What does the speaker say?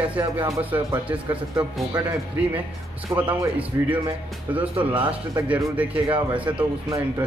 कैसे आप यहाँ पर परचेस कर सकते हो फोकट में, फ्री में, उसको बताऊंगा इस वीडियो में। तो दोस्तों लास्ट तक जरूर देखिएगा। वैसे तो उतना इंटरेस्ट।